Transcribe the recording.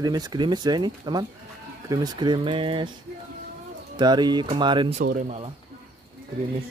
Gerimis-gerimis ya ini teman, gerimis-gerimis dari kemarin sore malah gerimis.